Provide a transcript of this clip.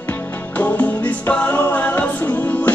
Como un disparo en la oscuridad.